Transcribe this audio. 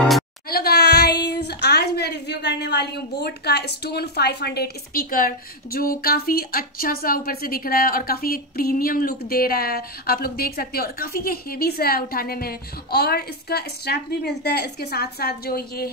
Hello guys, आज मैं review करने वाली हूँ बोट का स्टोन 500 स्पीकर, जो काफ़ी अच्छा सा ऊपर से दिख रहा है और काफ़ी एक प्रीमियम लुक दे रहा है। आप लोग देख सकते हो, और काफ़ी ये हेवी सा है उठाने में, और इसका स्ट्रैप भी मिलता है इसके साथ साथ जो ये।